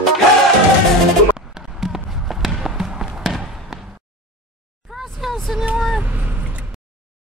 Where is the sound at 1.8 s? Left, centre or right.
Centre.